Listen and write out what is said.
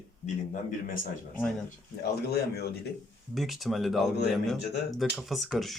Dilinden bir mesaj var Aynen. sadece. Yani algılayamıyor o dili. Büyük ihtimalle de algılayamıyor. Algılayamayınca da Ve kafası karışıyor.